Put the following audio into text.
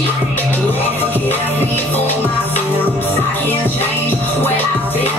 Lord, forgive me for my sins. I can't change where I've been.